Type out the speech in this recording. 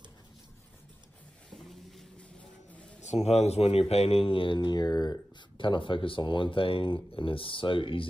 Sometimes when you're painting and you're kind of focused on one thing, and it's so easy.